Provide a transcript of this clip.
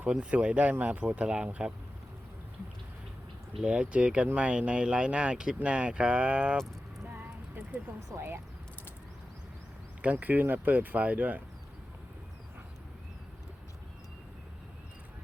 คนสวยได้มาโพธารามครับ แล้วเจอกันใหม่ในไลฟ์หน้าคลิปหน้าครับ ได้กลางคืนคงสวยอ่ะ กลางคืนนะเปิดไฟด้วย